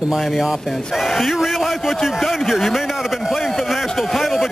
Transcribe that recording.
The Miami offense. Do you realize what you've done here? You may not have been playing for the national title, but